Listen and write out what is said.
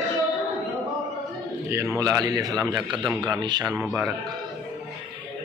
اهي مولا علي عليه السلام جا قدم گاهه نشان مبارڪ.